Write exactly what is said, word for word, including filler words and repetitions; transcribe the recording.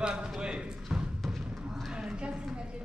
Quick.